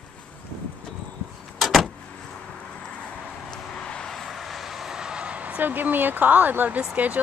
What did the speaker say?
So give me a call. I'd love to schedule.